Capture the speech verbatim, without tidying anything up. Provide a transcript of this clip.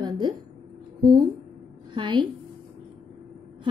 வந்து ஹூம், ஹை.